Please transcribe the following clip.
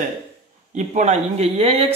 சரி, இப்போ நான் இங்கே ஏஎக்ஸ்.